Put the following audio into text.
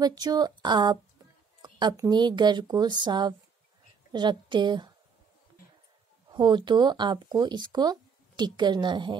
बच्चों, आप अपने घर को साफ रखते हो तो आपको इसको टिक करना है।